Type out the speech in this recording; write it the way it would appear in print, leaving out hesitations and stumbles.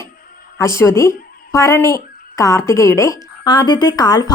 അശ്വതി, ഭരണി, കാർത്തികയുടെ ആദ്യത്തെ കാൽ.